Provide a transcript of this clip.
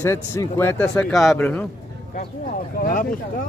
150 essa cabra, viu?